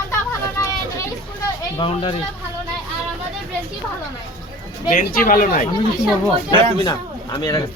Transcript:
ভালো নাই, এই স্কুলে এই বাউন্ডারি। ভালো নাই, আর আমাদের ব্রেঞ্চই ভালো নাই। বেঞ্চি ভালো নাই। আমি কিছু বলবো? না, তুমি না, আমি এর আগে।